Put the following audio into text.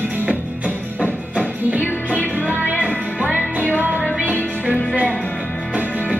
You keep lying when you ought to be truthin'.